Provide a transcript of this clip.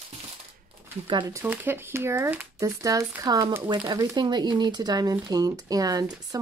You've got a toolkit here. This does come with everything that you need to diamond paint and some